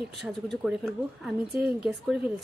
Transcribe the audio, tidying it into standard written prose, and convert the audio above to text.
একটু সাজুগুজু করে ফেলবো। আমি যে গেস করে ফেলেছি।